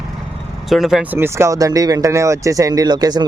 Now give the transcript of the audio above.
చూడండి friends, miss కావద్దండి, వెంటనే వచ్చేసేయండి. లొకేషన్.